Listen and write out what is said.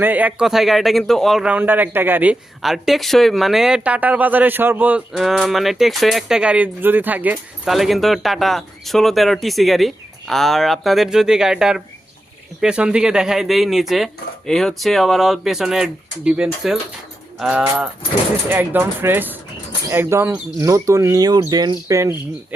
মানে এক কথায় গাড়িটা কিন্তু অলরাউন্ডার একটা গাড়ি। আর টেকসই, মানে টাটার বাজারে মানে টেকসই একটা গাড়ি যদি থাকে তাহলে কিন্তু টাটা 16-13 টিসি গাড়ি। আর আপনাদের যদি গাড়িটার পেছন থেকে দেখাই দেই নিচে, এই হচ্ছে ওভারঅল পেছনের ডিফেন্সেল, একদম ফ্রেশ, একদম নতুন, new dent paint.